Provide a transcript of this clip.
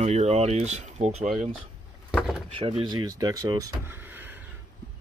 Your Audis, Volkswagens, Chevys use Dexos.